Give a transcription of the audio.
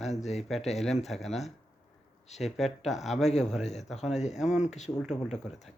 যে পেটে এলেম থাকে না, সেই পেটটা আবেগে ভরে যায়, তখন এই যে এমন কিছু উল্টো পুল্টো করে থাকে।